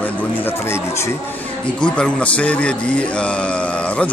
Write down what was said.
Il 2013, in cui per una serie di ragioni.